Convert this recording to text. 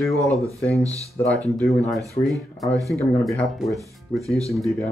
Do all of the things that I can do in i3, I think I'm going to be happy with using DVM.